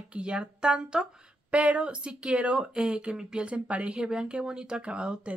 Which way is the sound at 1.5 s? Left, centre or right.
Right.